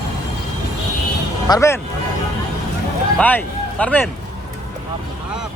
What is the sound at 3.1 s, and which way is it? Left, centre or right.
Speech, centre.